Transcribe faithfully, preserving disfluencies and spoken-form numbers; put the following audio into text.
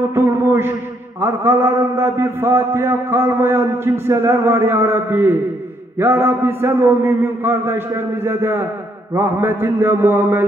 Unutulmuş, arkalarında bir Fatiha kalmayan kimseler var ya Rabbi. Ya Rabbi sen o mümin kardeşlerimize de rahmetinle muamele